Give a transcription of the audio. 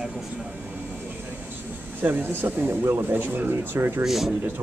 Go from there. Sam, is this something that will eventually need surgery and you just